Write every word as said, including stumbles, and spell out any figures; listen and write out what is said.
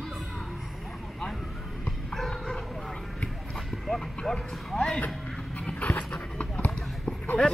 Hết.